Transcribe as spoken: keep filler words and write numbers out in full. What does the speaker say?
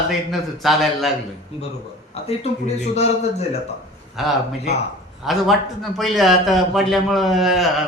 येत नव्हतं, चालायला लागलं. बरोबर, आता इथून पुढे सुधारतच जाईल आता. हा, म्हणजे हा. असं वाटतं ना पहिले, आता पडल्यामुळं.